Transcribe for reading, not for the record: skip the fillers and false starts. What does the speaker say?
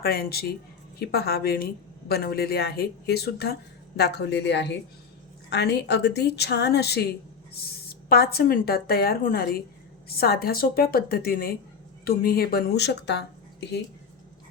पाकळ्यांची ही पहा वेणी बनवलेली आहे, हे सुद्धा दाखवलेले आहे. आणि अगदी छान अशी 5 मिनिटात तयार होणारी साध्या सोप्या पद्धतीने तुम्ही हे बनवू शकता ही.